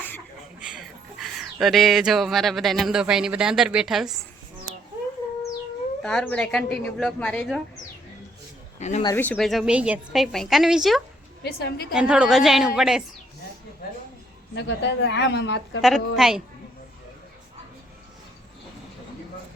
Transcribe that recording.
અરે જો મારા બધા નંદોભાઈ ની બધા અંદર બેઠા છે. તો હારું, બધા કન્ટિન્યુ બ્લોકમાં રહેજો. અને મારા વિશુભાઈ જો બે ગયા છે ભાઈ કાને વિશુ, એને થોડુંક અજાણ્યું પડે છે. તરત થાય.